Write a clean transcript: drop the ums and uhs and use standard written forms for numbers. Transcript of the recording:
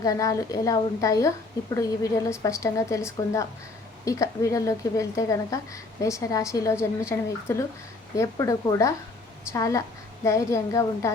గణాలు ఎలా ఉంటాయో ఇప్పుడు ఈ వీడియోలో స్పష్టంగా తెలుసుకుందాం. ఇక వీడియోలోకి వెళ్తే కనుక మేషరాశిలో జన్మించిన వ్యక్తులు ఎప్పుడు కూడా చాలా ధైర్యంగా ఉంటారు.